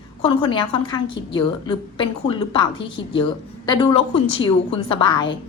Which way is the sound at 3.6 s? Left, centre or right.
Centre.